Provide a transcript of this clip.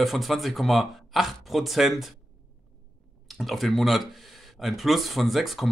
Von 20,8% und auf den Monat ein Plus von 6,1.